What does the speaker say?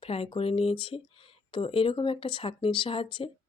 Fry করে নিয়েছি। তো এরকম একটা ছাঁকনির সাহায্যে।